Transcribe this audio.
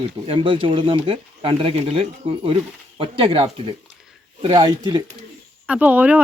കിട്ടും. 80 ചുവട് നമുക്ക് 2.5 ക്വിന്റൽ ഒരു ഒറ്റ ഗ്രാഫ്റ്റിൽ ഇത്ര ഹൈറ്റിൽ. അപ്പോൾ ഓരോ